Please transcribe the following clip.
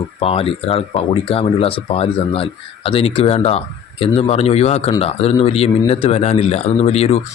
പാല്, ഒരാൾ കുടിക്കാൻ വേണ്ടി ഗ്ലാസ് പാല് തന്നാൽ അതെനിക്ക് വേണ്ട എന്ന് പറഞ്ഞ് ഒഴിവാക്കണ്ട. അതൊന്നും വലിയ മിന്നത്ത് വരാനില്ല, അതൊന്നും വലിയൊരു.